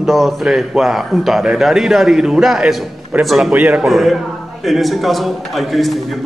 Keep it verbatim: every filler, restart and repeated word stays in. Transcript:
Dos, tres, cuatro, un tarararirarirura, eso. Por ejemplo, Sí, la pollera colorada. Eh, en ese caso hay que distinguir.